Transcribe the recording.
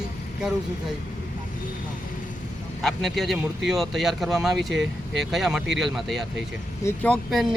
કરું છું સાહેબ. આપને ત્યાં જે મૂર્તિઓ તૈયાર કરવામાં આવી છે એ કયા મટીરિયલમાં તૈયાર થઈ છે? એ ચોક પેન.